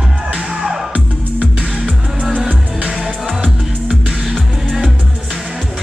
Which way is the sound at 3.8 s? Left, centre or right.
Centre.